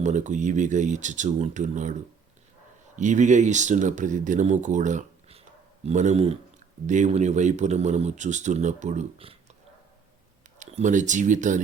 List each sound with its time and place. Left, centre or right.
0.0 s speech: right
10.6 s speech: right